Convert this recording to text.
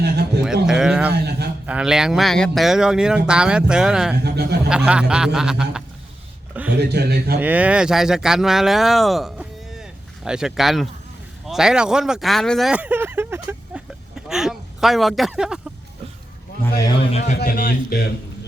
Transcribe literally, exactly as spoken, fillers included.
นะครับถือกล้อง เตอร์นะครับ ได้นะครับ อ่าแรงมากแอตเตอร์ช่วงนี้ต้องตามแอตเตอร์นะ นะครับ แล้วก็ทำงานกันไปด้วยนะครับขอเรียนเชิญเลยครับ นี่ชายฉกรรจ์มาแล้วชายฉกรรจ์ใส่เราคนประกาศไปเลยค่อยบอกจ้า มาแล้วนะครับตอนนี้เดิม